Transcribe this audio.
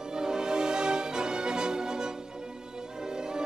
(no speech)